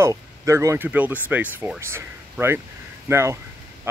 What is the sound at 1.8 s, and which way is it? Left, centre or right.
Speech, right.